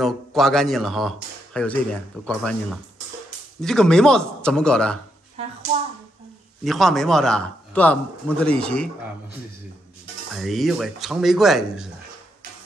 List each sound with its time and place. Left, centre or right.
0.0 s speech: centre
5.4 s a sound: centre
6.6 s speech: centre
10.3 s speech: centre